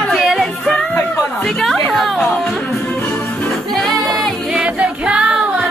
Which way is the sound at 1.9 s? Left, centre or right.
Centre.